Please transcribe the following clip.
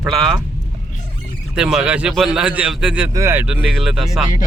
फडा ते मगाशी पण ना जेवते जेवते ऐटून निघलं तसा.